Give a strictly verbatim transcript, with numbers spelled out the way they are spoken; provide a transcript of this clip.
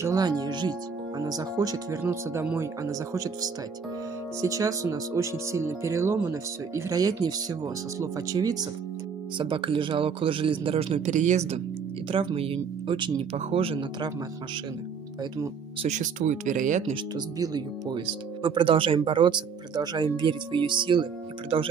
Желание жить. Она захочет вернуться домой, она захочет встать. Сейчас у нас очень сильно переломано все, и, вероятнее всего, со слов очевидцев, собака лежала около железнодорожного переезда, и травма ее очень не похожа на травмы от машины. Поэтому существует вероятность, что сбил ее поезд. Мы продолжаем бороться, продолжаем верить в ее силы и продолжаем.